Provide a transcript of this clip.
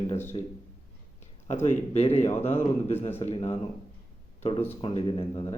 Industry ಅಥವಾ ಬೇರೆ ಯಾವುದಾದ್ರೂ ಒಂದು ಬಿಸ್ನೆಸ್ಸಲ್ಲಿ ನಾನು ತೊಡಗಿಸ್ಕೊಂಡಿದ್ದೀನಿ ಅಂತಂದರೆ.